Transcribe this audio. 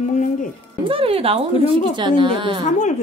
먹는 게. 옛날에 나온 그런 거 음식이잖아. 그런데 그 3월.